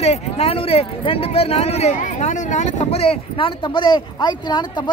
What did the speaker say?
400, ரெண்டு பேர் 400, 400, 450, 450, 1450.